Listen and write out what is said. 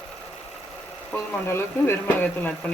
போதுமான அளவுக்கு வெறும் மிளகாய்த்தூள் ஆட் பண்ணி.